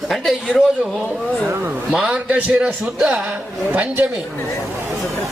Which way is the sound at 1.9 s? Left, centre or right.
Centre.